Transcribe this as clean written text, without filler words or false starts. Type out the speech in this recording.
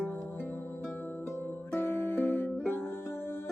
More.